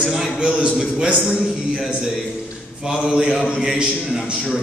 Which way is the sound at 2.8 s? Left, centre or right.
Centre.